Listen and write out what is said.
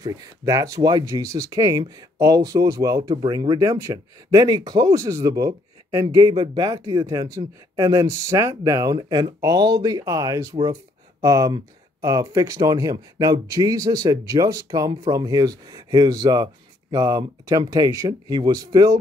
That's why Jesus came also as well to bring redemption. Then he closes the book and gave it back to the attention and then sat down, and all the eyes were fixed on him. Now, Jesus had just come from his temptation. He was filled.